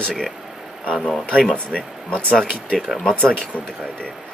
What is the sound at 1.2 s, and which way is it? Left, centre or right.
Speech, left.